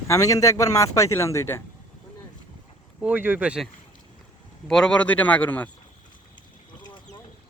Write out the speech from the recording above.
আমি কিন্তু একবার মাছ পাইছিলাম দুইটা, ওই যে ওই পাশে বড় বড় দুইটা মাগুর মাছ।